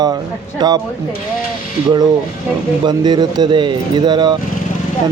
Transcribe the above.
Top ಗಳು ಬಂದಿರುತ್ತದೆ. ಇದರ.